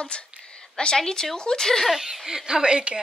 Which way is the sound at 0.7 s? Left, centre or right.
Left.